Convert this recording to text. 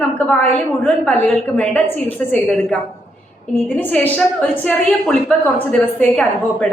നമുക്ക് വായിലെ മുഴുവൻ പല്ലുകൾക്കും വേണ്ട ചികിത്സ ചെയ്തെടുക്കാം. ഇനി ഇതിന് ശേഷം ഒരു ചെറിയ പുളിപ്പ് കുറച്ച് ദിവസത്തേക്ക് അനുഭവപ്പെടാം.